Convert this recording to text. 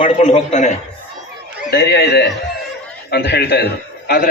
ಮಾಡ್ಕೊಂಡು ಹೋಗ್ತಾನೆ, ಧೈರ್ಯ ಇದೆ ಅಂತ ಹೇಳ್ತಾ ಇದ್ರು. ಆದ್ರೆ.